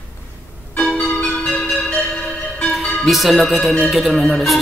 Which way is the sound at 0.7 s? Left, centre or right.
Left.